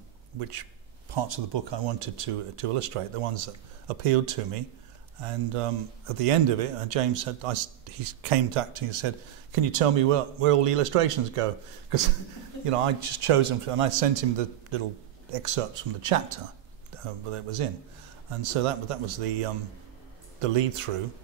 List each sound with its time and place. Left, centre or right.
0.4 s a man's voice: right
12.6 s a man's voice: right
16.9 s a sound: right
17.3 s a man's voice: right